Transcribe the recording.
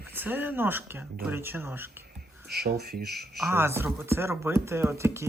Це ножки, курячі ножки. Shellfish. А, це робити отакі.